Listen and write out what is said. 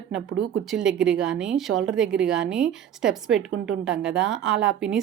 నప్పుడు కుర్చీల దగ్గర కానీ షోల్డర్ దగ్గర కానీ స్టెప్స్ పెట్టుకుంటుంటాం కదా, అలా.